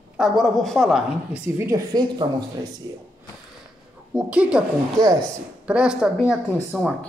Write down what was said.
Agora eu vou falar, hein? Esse vídeo é feito para mostrar esse erro. O que que acontece? Presta bem atenção aqui.